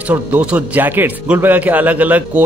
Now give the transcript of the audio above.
और 200 जैकेट्स गुलबर्गा के अलग अलग।